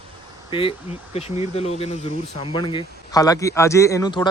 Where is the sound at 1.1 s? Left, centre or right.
Centre.